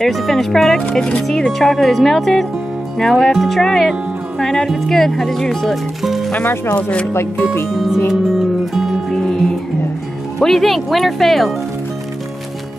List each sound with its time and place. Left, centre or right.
0.0 s speech: centre
6.4 s speech: left
6.7 s speech: centre
7.7 s speech: centre
9.1 s music: centre
10.4 s speech: centre